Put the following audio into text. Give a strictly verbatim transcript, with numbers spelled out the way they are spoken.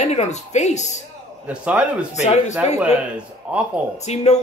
Ended on his face. The side of his face. The side of his that face, was awful. Seemed no.